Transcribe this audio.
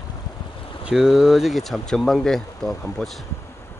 저기 참 전망대 또 한번 보시죠.